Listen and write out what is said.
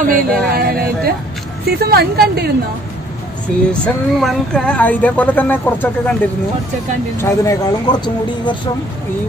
സമയമില്ലേ കാണാനായിട്ട്? സീസൺ 1 കണ്ടിരുന്നോ? സീസൺ 1 ഇതേപോലെ തന്നെ കുറച്ചൊക്കെ കണ്ടിരുന്നു. കുറച്ചൊക്കെ കണ്ടിരുന്നു. പക്ഷെ അതിനേക്കാളും കുറച്ചും കൂടി ഈ വർഷം ഈ